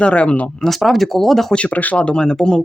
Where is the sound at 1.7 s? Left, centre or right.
Left.